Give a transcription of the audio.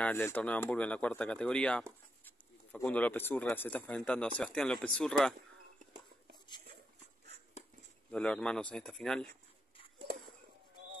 Del torneo de Hamburgo en la cuarta categoría. Facundo López Zurra se está enfrentando a Sebastián López Zurra. Dos hermanos en esta final.